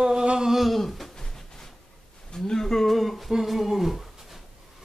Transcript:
No.